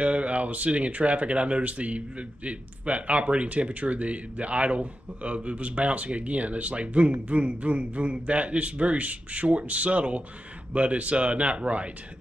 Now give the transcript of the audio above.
I was sitting in traffic and I noticed the operating temperature, the idle, it was bouncing again. It's like boom, boom, boom, boom. That is very short and subtle, but it's not right.